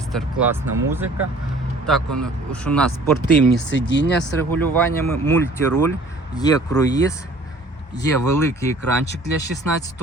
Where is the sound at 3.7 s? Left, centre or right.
Left.